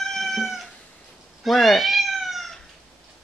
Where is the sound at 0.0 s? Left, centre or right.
Centre.